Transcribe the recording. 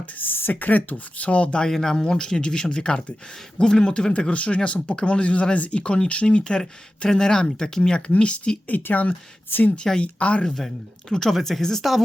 Sekretów, co daje nam łącznie 92 karty. Głównym motywem tego rozszerzenia są Pokémony związane z ikonicznymi trenerami, takimi jak Misty, Ethan, Cynthia i Arven. Kluczowe cechy zestawu.